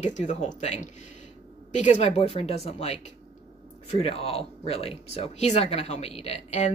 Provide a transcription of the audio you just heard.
Get through the whole thing because my boyfriend doesn't like fruit at all, really. So he's not going to help me eat it. And